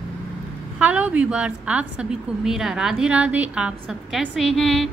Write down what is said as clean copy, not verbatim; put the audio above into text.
Hello viewers, आप सभी को मेरा राधे राधे। आप सब कैसे हैं?